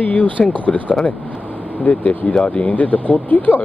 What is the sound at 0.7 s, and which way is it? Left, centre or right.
Speech, centre.